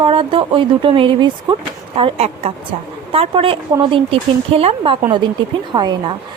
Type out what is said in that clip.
বরাদ্দ ওই দুটো মেরি বিস্কুট আর এক কাপ চা। তারপরে কোনো দিন টিফিন খেলাম বা কোনো দিন টিফিন হয় না।